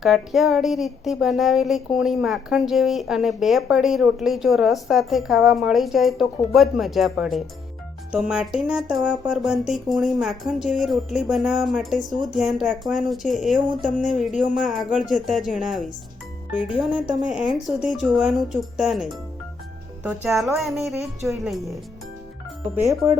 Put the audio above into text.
કાઠિયાવાડી રીતથી બનાવેલી કૂણી માખણ જેવી અને બે પડી રોટલી જો રસ સાથે ખાવા મળી જાય તો ખૂબ જ મજા પડે. તો માટીના તવા પર બનતી કૂણી માખણ જેવી રોટલી બનાવવા માટે શું ધ્યાન રાખવાનું છે એ હું તમને વિડીયોમાં આગળ જતાં જણાવીશ. વિડીયોને તમે એન્ડ સુધી જોવાનું ચૂકતા નહીં. તો ચાલો એની રીત જોઈ લઈએ. તો બે પડ.